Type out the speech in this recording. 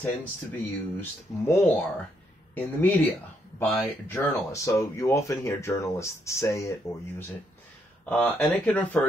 Tends to be used more in the media by journalists. So you often hear journalists say it or use it. And it can refer